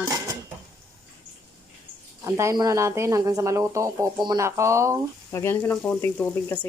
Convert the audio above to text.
Antayin muna natin hanggang sa maluto. Upo-upo muna ako. Lagyan ko ng konting tubig kasi.